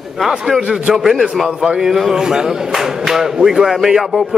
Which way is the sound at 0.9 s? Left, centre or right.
Centre.